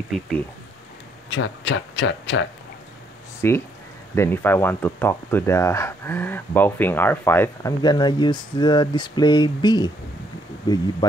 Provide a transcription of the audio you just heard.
Check, check, check, check. See? Then if I want to talk to the Baofeng R5, I'm gonna use the display B by